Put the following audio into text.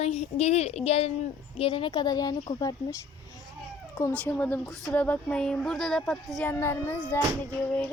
Gelene kadar yani kopartmış. Konuşamadım, kusura bakmayın. Burada da patlıcanlarımız devam ediyor böyle.